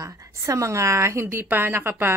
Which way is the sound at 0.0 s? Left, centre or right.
Right.